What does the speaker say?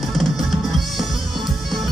(no speech)